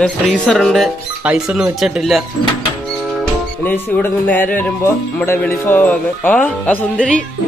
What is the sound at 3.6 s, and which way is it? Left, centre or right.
Music, left.